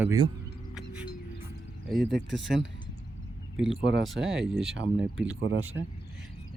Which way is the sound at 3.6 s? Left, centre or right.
Right.